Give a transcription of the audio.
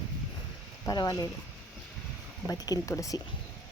పర్వాలేదు, బతికింది తులసి.